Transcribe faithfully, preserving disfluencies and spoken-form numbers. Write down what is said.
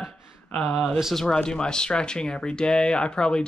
Uh, this is where I do my stretching every day. I probably